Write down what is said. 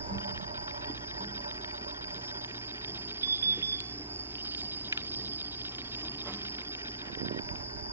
(no speech)